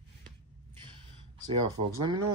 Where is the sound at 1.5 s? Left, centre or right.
Centre.